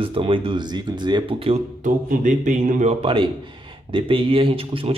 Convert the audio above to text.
O tamanho dos ícones, é porque eu tô com DPI no meu aparelho. DPI a gente costuma